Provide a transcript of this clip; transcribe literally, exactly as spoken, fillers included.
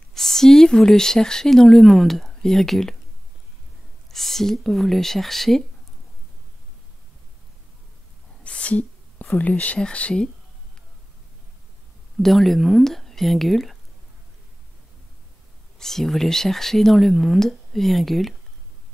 Si vous le cherchez dans le monde, virgule. Si vous le cherchez, si vous le cherchez dans le monde, virgule. Si vous le cherchez dans le monde, virgule.